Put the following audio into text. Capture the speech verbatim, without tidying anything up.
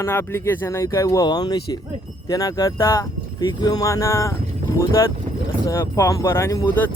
Application काय व्हाव नाही शे. त्यांना करता पीक विमाना मुदत, फॉर्म भरानी मुदत.